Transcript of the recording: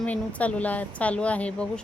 Menu चालू आहे, बघू.